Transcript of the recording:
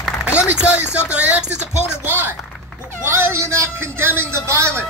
And let me tell you something. I asked his opponent why. Why are you not condemning the violence?